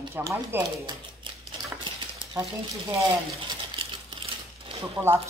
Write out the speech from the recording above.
É uma ideia. Pra quem tiver chocolate.